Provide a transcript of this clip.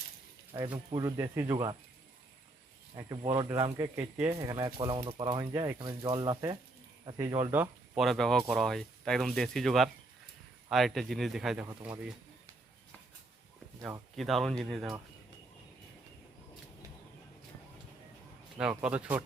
একদম পুরো দেশি জোগাড়। একটা বড় ড্রামকে কেটে এখানে কলের মতো করা হয়ে যায়, এখানে জল আসে আর সেই জলটা পরে ব্যবহার করা হয়। এটা একদম দেশি জোগাড়। আর একটা জিনিস দেখাই দেখো তোমাদেরকে, দেখো কি দারুণ জিনিস, দেখো দেখো কত ছোট।